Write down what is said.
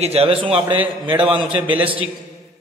છે. હવે શું આપણે મેળવવાનું છે? બેલેસ્ટિક.